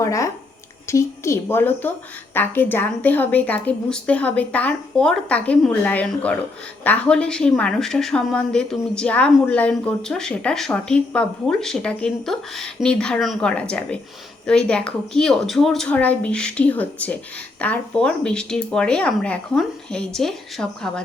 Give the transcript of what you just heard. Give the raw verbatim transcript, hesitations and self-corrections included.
করা ঠিক কি বলো তো? তাকে জানতে হবে, তাকে বুঝতে হবে, তারপর তাকে মূল্যায়ন করো। তাহলে সেই মানুষটার সম্বন্ধে তুমি যা মূল্যায়ন করছো সেটা সঠিক বা ভুল সেটা কিন্তু নির্ধারণ করা যাবে। তো এই দেখো কি অঝোর ঝরায় বৃষ্টি হচ্ছে। তারপর বৃষ্টির পরে আমরা এখন এই যে সব খাবার।